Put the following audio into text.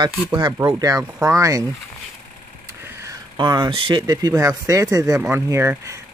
People have broke down crying on shit that people have said to them on here.